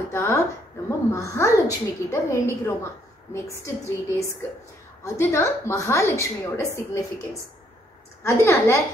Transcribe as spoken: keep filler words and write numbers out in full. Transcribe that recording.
தான் நம்ம மகாலட்சுமி கிட்ட வேண்டிக்கிறோமா நெக்ஸ்ட் த்ரீ டேஸ்க்கு. அதுதான் மகாலட்சுமியோட சிக்னிஃபிகன்ஸ். அதனால.